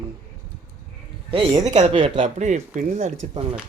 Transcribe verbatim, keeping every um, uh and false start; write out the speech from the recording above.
ஏய், எதுக்கு அதை போய் வெட்டுற? அப்படி பின்னு தான் அடிச்சிருப்பாங்களா?